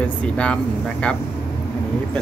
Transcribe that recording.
เป็นสีดำนะครับ อันนี้เป็น